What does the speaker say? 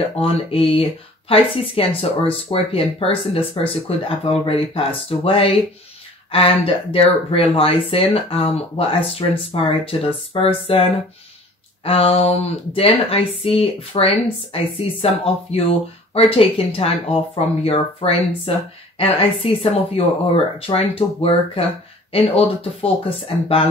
On a Pisces, Cancer, or Scorpion person. This person could have already passed away, and they're realizing what has transpired to this person. Then I see friends. I see some of you are taking time off from your friends, and I see some of you are trying to work in order to focus and balance.